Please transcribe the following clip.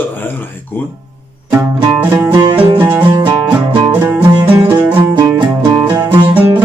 راح يكون.